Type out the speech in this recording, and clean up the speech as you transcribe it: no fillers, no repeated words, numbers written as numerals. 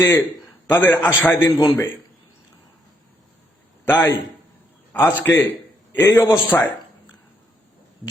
তাদের আশায় দিন গুনবে। তাই আজকে এই অবস্থায়।